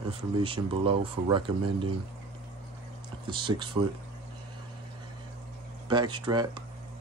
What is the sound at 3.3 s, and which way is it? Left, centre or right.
Speech, centre.